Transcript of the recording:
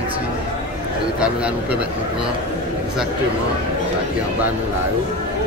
Kamera nou pèmèt nou pran egzakteman sa ki anba nou la yo.